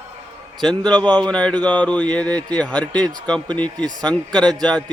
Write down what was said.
చంద్రబాబు నాయుడు గారు ఏదైతే హెరిటేజ్ కంపెనీకి సంకర జాతి